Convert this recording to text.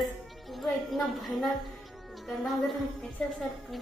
पूरा इतना भयानक गंदा हो गया था पीछे साइड।